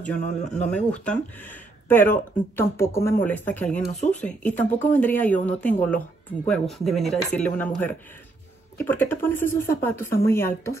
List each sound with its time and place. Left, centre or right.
0.0 s speech: centre
1.9 s speech: centre
3.9 s speech: left
4.2 s speech: centre